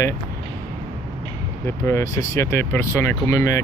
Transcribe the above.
Se siete persone come me.